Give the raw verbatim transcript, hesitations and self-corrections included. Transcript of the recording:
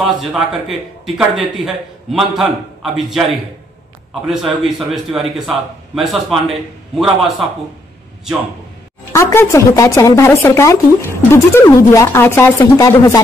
जता करके टिकट देती है। मंथन अभी जारी है। अपने सहयोगी सर्वेश तिवारी के साथ मैं सस पांडे, मुगरा बादशाहपुर, जौनपुर। आपका चहेता चैनल भारत सरकार की डिजिटल मीडिया आचार संहिता दो हज़ार।